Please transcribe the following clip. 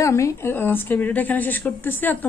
আমি আজকে ভিডিওটা এখানে শেষ করতেছি। আর।